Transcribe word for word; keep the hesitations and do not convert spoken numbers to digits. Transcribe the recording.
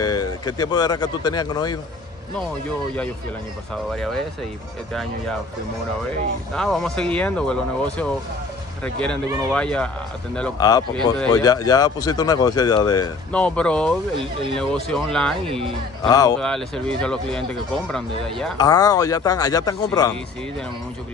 ¿Qué tiempo era que tú tenías que no ibas? No, yo ya yo fui el año pasado varias veces y este año ya fuimos una vez y nada, vamos a seguir yendo porque los negocios requieren de que uno vaya a atender a los clientes Ah, pues, pues, pues ya, ya pusiste un negocio ya de... No, pero el, el negocio es online y tenemos Ah, que darle servicio a los clientes que compran desde allá. Ah, ya están, allá están comprando. Sí, sí, tenemos muchos clientes.